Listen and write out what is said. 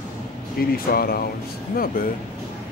$85. Not bad.